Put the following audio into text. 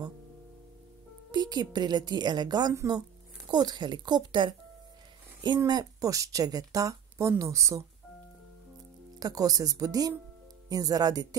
Piki prileti elegantno, kot helikopter, in me poščegeta po nosu. Tako se zbudim in zaradi.